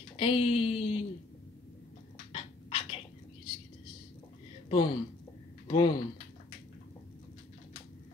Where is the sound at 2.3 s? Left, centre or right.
Left.